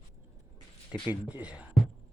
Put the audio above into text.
Tipid.